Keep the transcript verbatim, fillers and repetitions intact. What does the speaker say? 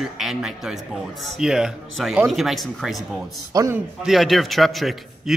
And make those boards. Yeah. On- So yeah, you can make some crazy boards. On the idea of Traptrick, you